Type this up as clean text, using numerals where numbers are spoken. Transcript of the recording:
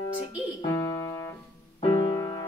To E.